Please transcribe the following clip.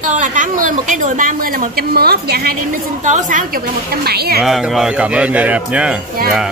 Tô là 80, một cái đùi 30 là 101 và hai ly nước sinh tố 60 là 170 à. Vâng, rồi cảm ơn người đẹp nhá. Dạ.